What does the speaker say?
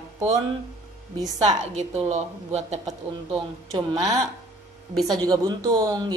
Pun bisa gitu loh buat dapat untung. Cuma bisa juga buntung.